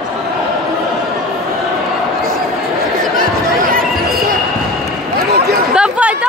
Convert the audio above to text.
Давай,